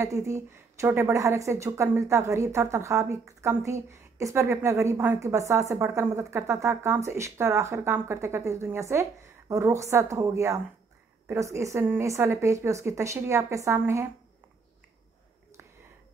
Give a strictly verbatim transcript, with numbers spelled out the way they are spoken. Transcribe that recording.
रहती थी। छोटे बड़े हर एक से झुककर मिलता। गरीब था और तनख्वाह भी कम थी, इस पर भी अपने गरीब भाइयों की बसात से बढ़कर मदद करता था। काम से इश्क था और आखिर काम करते करते इस दुनिया से रुखसत हो गया। फिर उस इस इस वाले पेज पे उसकी तशरीह आपके सामने है।